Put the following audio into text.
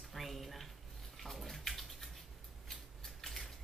Green color.